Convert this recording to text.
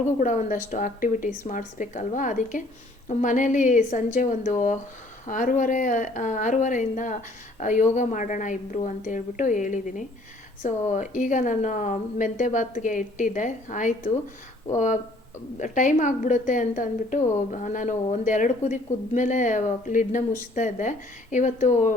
ಅವ್ರಿಗೂ ಕೂಡ ಒಂದಷ್ಟು ಆ್ಯಕ್ಟಿವಿಟೀಸ್ ಮಾಡಿಸ್ಬೇಕಲ್ವ, ಅದಕ್ಕೆ ಮನೇಲಿ ಸಂಜೆ ಒಂದು 6:30ಯಿಂದ ಯೋಗ ಮಾಡೋಣ ಇಬ್ಬರು ಅಂತೇಳ್ಬಿಟ್ಟು ಹೇಳಿದ್ದೀನಿ. ಸೊ ಈಗ ನಾನು ಮೆಂತ್ಯ ಬಾತ್ಗೆ ಇಟ್ಟಿದ್ದೆ, ಆಯಿತು. ಟೈಮ್ ಆಗಿಬಿಡುತ್ತೆ ಅಂತ ಅಂದ್ಬಿಟ್ಟು ನಾನು ಒಂದೆರಡು ಕುದಿ ಕುದ್ಮೇಲೆ ಲಿಡ್ನ ಮುಚ್ತಾ ಇದ್ದೆ ಇವತ್ತು.